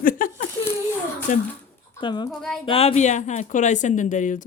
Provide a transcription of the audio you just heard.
Sen tamam. Koray da. Rabia. Ha, Koray sen döndürüyordun.